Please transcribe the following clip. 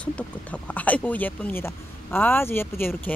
손톱 끝하고 아유 예쁩니다. 아주 예쁘게 이렇게.